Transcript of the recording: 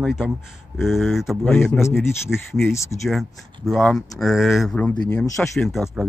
I tam to była jedna z nielicznych miejsc, gdzie była w Londynie msza święta.